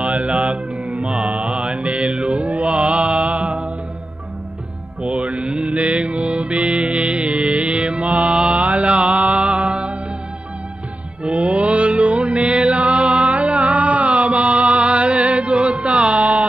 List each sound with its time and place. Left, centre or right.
0.0 s mantra: right
5.0 s music: right
8.5 s mantra: right
9.3 s mantra: right
9.6 s music: right
11.2 s mantra: right
12.4 s music: centre
12.9 s music: right
13.6 s mantra: right
16.2 s a sound: right